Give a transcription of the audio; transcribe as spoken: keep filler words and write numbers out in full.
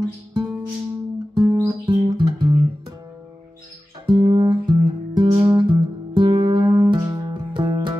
(no speech)